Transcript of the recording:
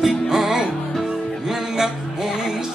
Oh, when I